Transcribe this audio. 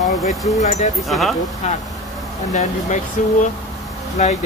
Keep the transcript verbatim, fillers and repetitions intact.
All the way through like that is Uh-huh. a good part. And then you make sure like.